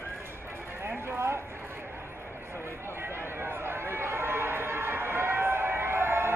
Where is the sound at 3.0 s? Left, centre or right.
Right.